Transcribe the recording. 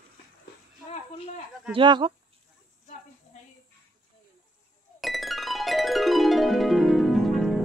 যোৱা আকৌ।